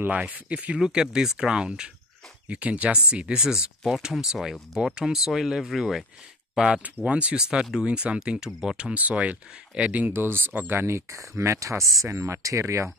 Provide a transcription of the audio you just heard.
Life. If you look at this ground, you can just see this is bottom soil, bottom soil everywhere. But once you start doing something to bottom soil, adding those organic matters and material,